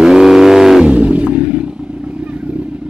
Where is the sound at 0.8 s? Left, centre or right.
Right.